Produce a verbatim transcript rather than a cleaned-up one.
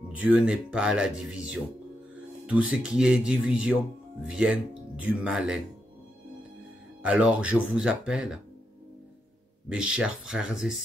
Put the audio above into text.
Dieu n'est pas la division. Tout ce qui est division vient du malin. Alors je vous appelle, mes chers frères et